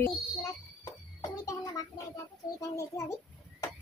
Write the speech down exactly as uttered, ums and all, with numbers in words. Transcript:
मेरा चूड़ी पहनना बाकी रह गया था, चूड़ी पहन लेती हूँ अभी।